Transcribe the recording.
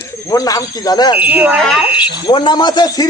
মোর নাম কি জানেন? মোর নাম আছে শ্রী।